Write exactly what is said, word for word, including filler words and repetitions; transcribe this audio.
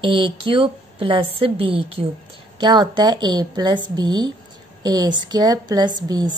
A cube plus B cube क्या होता है? A plus B, A square plus B.